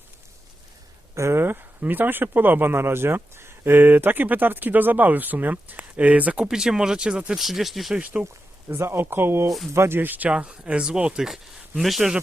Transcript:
Mi tam się podoba na razie. Takie petardki do zabawy w sumie. Zakupić je możecie za te 36 sztuk za około 20 zł. Myślę, że